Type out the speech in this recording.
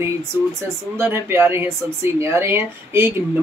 Suits हैं, सुंदर हैं, प्यारे हैं, सबसे न्यारे हैं, एक।